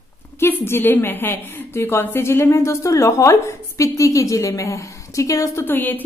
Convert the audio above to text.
किस जिले में है? तो ये कौन से जिले में है दोस्तों? लाहौल स्पीति के जिले में है। ठीक है दोस्तों, तो ये थी।